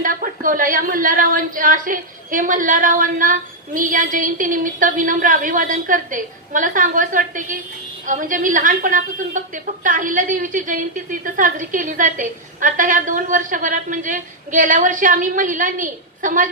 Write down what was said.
फटकवला. या मल्हाररावांच्या असे हे मल्हाररावांना मी या जयंतीनिमित्त विनम्र अभिवादन करते. मला सांगावंसं वाटते की म्हणजे मी लहानपणापासून बघते, फक्त अहिल्यादेवीची जयंतीच इथं साजरी केली जाते. आता ह्या 2 वर्षभरात म्हणजे गेल्या वर्षी आम्ही महिलांनी समाज.